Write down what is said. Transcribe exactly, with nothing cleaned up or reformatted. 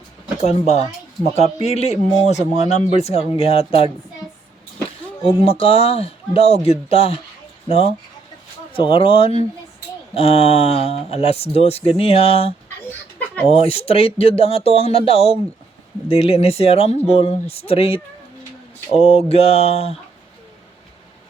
Kan ba makapili mo sa mga numbers nga akong gihatag ug makadaog gyud ta, no? So karon ah, alas dos ganiha, o straight jud ang ato ang nadaog, dili ni siya rumble, straight. Og ah,